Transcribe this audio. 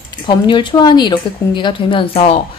법률 초안이 이렇게 공개가 되면서.